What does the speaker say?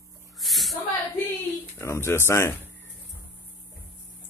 Somebody pee. And I'm just saying.